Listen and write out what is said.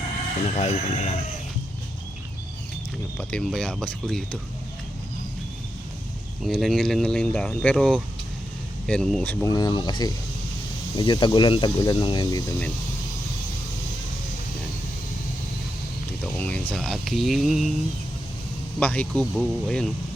Kinakain ko na lang. Ayun, pati yung bayabas ko rito. Mangilan-ngilan na lang yung dahon. Pero, ayan, umuusbong na naman kasi. Medyo tag-ulan-tag-ulan na ngayon dito, men. Yan. Dito ako ngayon sa aking bahay kubo. Ayan, oh.